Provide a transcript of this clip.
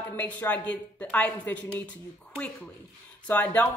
I can make sure I get the items that you need to you quickly. So I don't